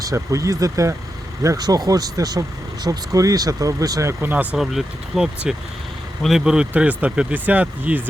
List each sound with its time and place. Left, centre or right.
0.0 s speech: right
4.2 s speech: right
4.5 s speech: centre